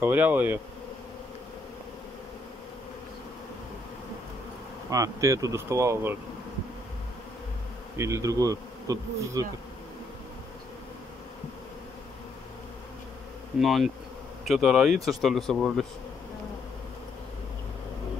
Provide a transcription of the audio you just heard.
Ковыряла ее. А, ты эту доставала вроде. Или другую. Тут другую, да. Но они что-то роиться, что ли, собрались? Да.